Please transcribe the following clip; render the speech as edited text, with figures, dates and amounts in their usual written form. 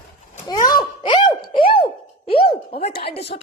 এও এও এও এও বাবা, কারেন্টের শর্ট।